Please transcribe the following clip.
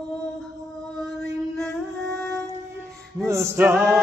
Holy night, the stars.